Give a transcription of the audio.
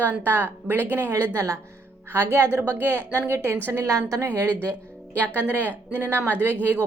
ಅಂತ ಬೆಳಗ್ಗೆನೇ ಹೇಳಿದ್ನಲ್ಲ, ಹಾಗೆ ಅದ್ರ ಬಗ್ಗೆ ನನಗೆ ಟೆನ್ಷನ್ ಇಲ್ಲ ಅಂತಲೂ ಹೇಳಿದ್ದೆ. ಯಾಕಂದರೆ ನಿನ್ನ ಮದುವೆಗೆ ಹೇಗೆ.